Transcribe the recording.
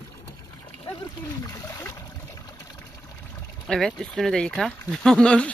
Öbür elimi de. Evet, üstünü de yıka. Onur.